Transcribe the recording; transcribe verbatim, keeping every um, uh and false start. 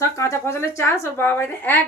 সব কাঁচা ফসলের চাষ ওর বাবা বাড়িতে এক।